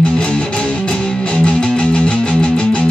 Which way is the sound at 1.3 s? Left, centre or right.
Left.